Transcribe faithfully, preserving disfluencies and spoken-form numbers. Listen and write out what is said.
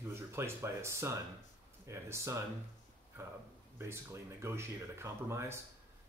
He was replaced by his son, and his son uh, basically negotiated a compromise.